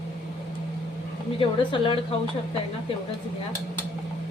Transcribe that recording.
तुम्ही जेवढं सलाड खाऊ शकताय ना तेवढंच घ्या.